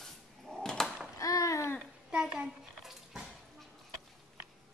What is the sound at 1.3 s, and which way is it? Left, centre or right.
Babbling, left.